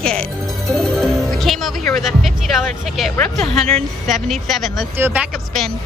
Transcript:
It. We came over here with a $50 ticket. We're up to 177. Let's do a backup spin.